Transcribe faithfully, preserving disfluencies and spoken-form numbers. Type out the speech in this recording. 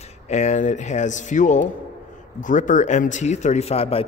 And it has fuel Gripper M T thirty-five by